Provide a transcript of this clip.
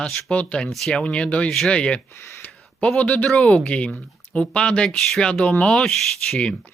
Nasz potencjał nie dojrzeje. Powód drugi. Upadek świadomości.